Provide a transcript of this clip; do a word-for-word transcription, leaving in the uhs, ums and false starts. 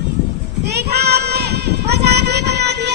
देखा आपने, मजाक ही बना दिया।